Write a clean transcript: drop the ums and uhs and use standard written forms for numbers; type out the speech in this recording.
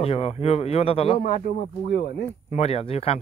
योभन्दा तल यो माटोमा पुग्यो भने मरिहाल्छ, यो काम।